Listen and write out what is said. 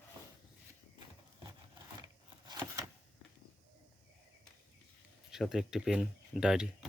সাথে একটি pen, diary.